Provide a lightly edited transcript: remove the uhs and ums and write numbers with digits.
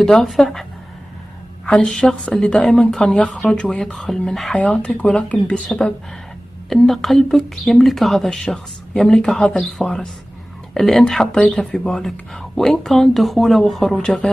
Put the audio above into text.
تدافع عن الشخص اللي دائما كان يخرج ويدخل من حياتك، ولكن بسبب أن قلبك يملك هذا الشخص، يملك هذا الفارس اللي أنت حطيته في بالك، وإن كان دخوله وخروجه غير.